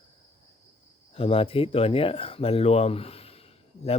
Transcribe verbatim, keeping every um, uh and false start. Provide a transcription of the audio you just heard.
สมาธิตัวเนี้ยมันรวม และ